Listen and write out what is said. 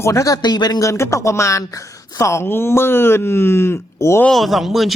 คนถ้าเกิดตีเป็นเงินก็ตกประมาณ 20,000โอ้20,000